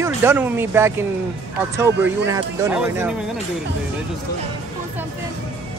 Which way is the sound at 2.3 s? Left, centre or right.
Centre.